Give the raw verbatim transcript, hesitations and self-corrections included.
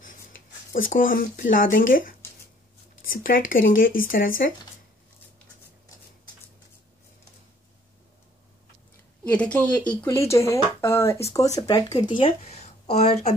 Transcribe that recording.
उसको हम फैला देंगे, स्प्रेड करेंगे इस तरह से। ये देखें, ये इक्वली जो है इसको स्प्रेड कर दिया। और अब।